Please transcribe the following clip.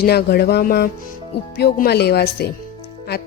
ઘડવામાં ઉપયોગમાં લેવાશે.